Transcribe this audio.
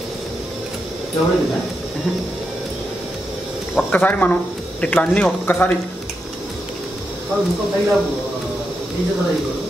ఒక్కసారి మనం ఇట్లా అన్నీ ఒక్కసారి.